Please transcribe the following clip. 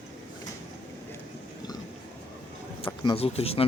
Так, назустріч нам.